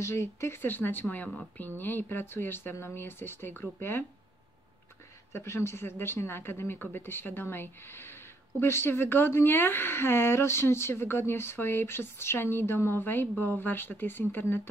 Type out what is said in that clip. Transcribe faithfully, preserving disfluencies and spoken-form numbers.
Jeżeli Ty chcesz znać moją opinię i pracujesz ze mną i jesteś w tej grupie, zapraszam Cię serdecznie na Akademię Kobiety Świadomej. Ubierz się wygodnie, rozsiądź się wygodnie w swojej przestrzeni domowej, bo warsztat jest internetowy.